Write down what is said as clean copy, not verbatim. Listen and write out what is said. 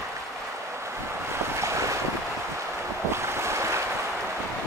(no speech)